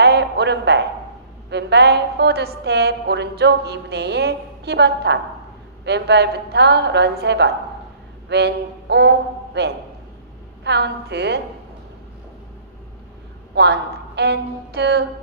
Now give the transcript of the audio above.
오른발, 왼발 forward step 오른쪽 2분의 1 pivot turn, 왼발부터 run 3번, 왼, 오, 왼, 카운트 1 and 2.